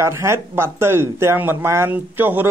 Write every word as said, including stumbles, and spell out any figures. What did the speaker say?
កើតហេតុបាត់ទៅ ទាំងមិនបានចុះ។